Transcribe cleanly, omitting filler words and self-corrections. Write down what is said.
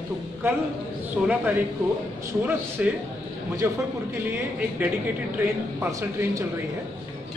तो कल 16 तारीख को सूरत से मुजफ्फरपुर के लिए एक dedicated train, parcel train चल रही है।